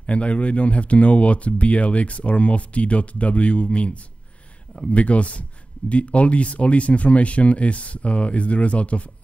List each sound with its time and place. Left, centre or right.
0.0 s speech: left